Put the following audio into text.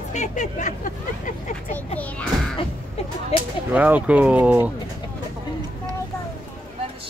Wel cool.